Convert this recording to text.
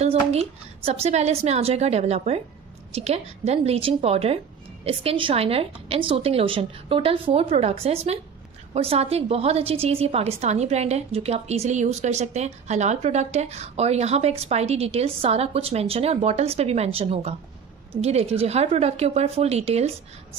होंगी। सबसे पहले इसमें आ जाएगा डेवलपर, ठीक है, then bleaching powder, skin shiner and soothing lotion. Total 4 products हैं इसमें। और साथ ही एक बहुत अच्छी चीज़, ये पाकिस्तानी ब्रांड है जो कि आप इजीली यूज़ कर सकते हैं, हलाल प्रोडक्ट है और यहाँ पे एक्सपायरी डिटेल्स सारा कुछ मेंशन है और बॉटल्स पे भी मेंशन होगा। ये देख लीजिए, हर प्रोडक्ट के ऊपर फुल डिटेल्स।